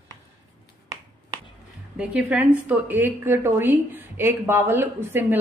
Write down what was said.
देखिए फ्रेंड्स, तो एक कटोरी एक बावल उससे मिला।